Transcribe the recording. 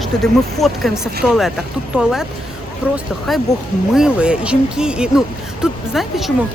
Туди ми фоткаємося в туалетах. Тут туалет просто хай Бог милує. І жінки, і ну тут знаєте чому?